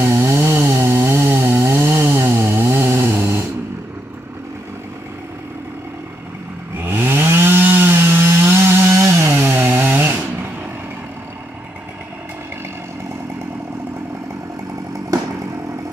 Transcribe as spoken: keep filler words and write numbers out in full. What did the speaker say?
(no speech)